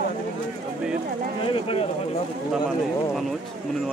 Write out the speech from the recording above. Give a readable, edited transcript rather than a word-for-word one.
Bir damani manuj muni no.